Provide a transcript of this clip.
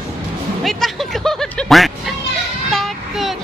Wih, takut. Takut.